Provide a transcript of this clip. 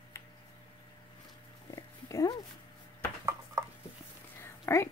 There we go. All right.